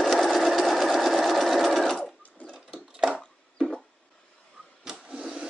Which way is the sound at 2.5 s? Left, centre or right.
Centre.